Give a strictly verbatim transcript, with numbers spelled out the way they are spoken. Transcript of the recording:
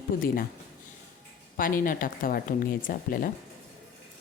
पुदिना पाणी न टाकता वाटून घ्यायचं आपल्याला.